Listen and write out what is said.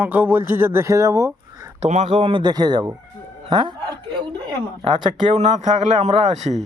তোমাকেও বলছি যে দেখে যাব, তোমাকেও আমি দেখে যাব। হ্যাঁ, আচ্ছা, কেউ না থাকলে আমরা আছি।